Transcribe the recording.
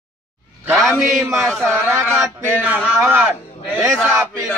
Kami masyarakat Pinang Awan, Desa Pinang.